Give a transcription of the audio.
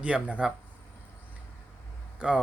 เยี่ยมนะครับ ก็